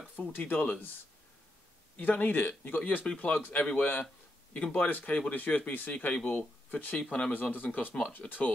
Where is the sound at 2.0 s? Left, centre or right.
Left.